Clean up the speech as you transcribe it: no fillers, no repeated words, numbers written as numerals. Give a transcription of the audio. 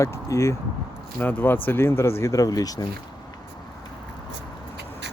Так і на два циліндра з гідравлічним.